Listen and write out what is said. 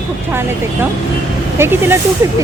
खूप छान आहेत एकदम. हे कितीला? 250.